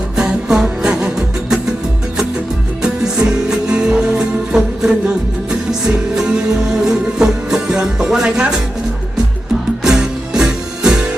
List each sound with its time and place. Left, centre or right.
0.2 s music: centre
2.8 s music: centre
9.8 s music: centre